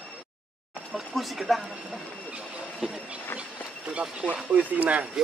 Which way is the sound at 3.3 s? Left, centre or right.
Left.